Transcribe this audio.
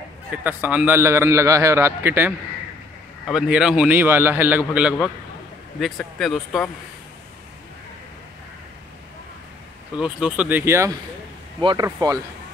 कितना शानदार लगने लगा है। और रात के टाइम अब अंधेरा होने ही वाला है लगभग लगभग, देख सकते हैं दोस्तों आप। तो दोस्तों देखिए आप वाटरफॉल।